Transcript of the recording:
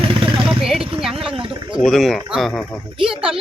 എന്നുള്ള പേടിക്ക് ഞങ്ങളങ്ങ് ഒതുങ്ങുക. ആ ഹാ ഹാ. ഈ തള്ള.